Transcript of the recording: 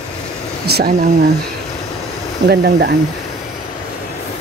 Saan ang gandang daan.